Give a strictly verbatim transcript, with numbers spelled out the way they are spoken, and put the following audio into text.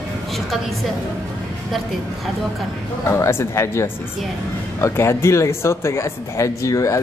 Shaqadiisa darteed, hard worker. Oo Asad Xaajiyo siis. Yeah. Okay, haddii laga soo tago Asad Xaajiyo.